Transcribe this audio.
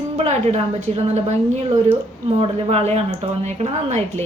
സിമ്പിളായിട്ട് ഇടാൻ പറ്റിയിട്ട് നല്ല ഭംഗിയുള്ളൊരു മോഡൽ വളയാണ് കേട്ടോ വന്നേക്കണത്. നന്നായിട്ടില്ലേ?